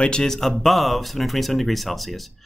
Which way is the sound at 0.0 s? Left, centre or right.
Centre.